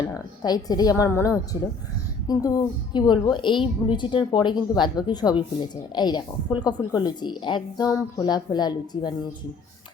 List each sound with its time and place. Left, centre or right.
0.1 s a woman's voice: centre